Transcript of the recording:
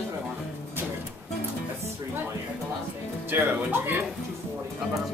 That's 320. Jared, what'd you get? 240.